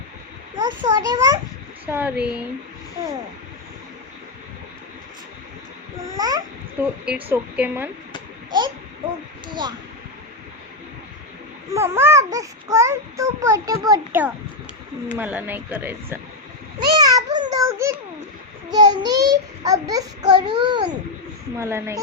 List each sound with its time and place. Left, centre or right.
0.6 s a child's voice: centre
6.1 s a child's voice: centre
7.0 s a woman's voice: centre
8.5 s speech: centre
11.7 s a child's voice: centre
17.2 s a sound: centre
18.7 s a child's voice: centre